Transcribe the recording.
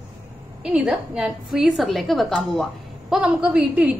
ഇനി ഇത് ഞാൻ ഫ്രീസറിലേക്ക് വെക്കാൻ പോവാ. അപ്പോൾ നമുക്ക് വീട്ടിൽ